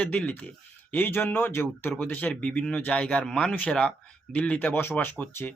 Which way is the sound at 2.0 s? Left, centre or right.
Left.